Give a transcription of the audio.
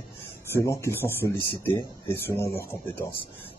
Selon qu'ils sont sollicités et selon leurs compétences.